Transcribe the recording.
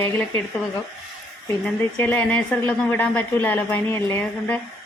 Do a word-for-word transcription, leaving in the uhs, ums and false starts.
ബാഗിലൊക്കെ എടുത്ത് വെക്കും. പിന്നെന്താ വെച്ചാൽ നഴ്സറിയിലൊന്നും വിടാൻ പറ്റില്ലല്ലോ, പനിയല്ലേ. അതുകൊണ്ട്.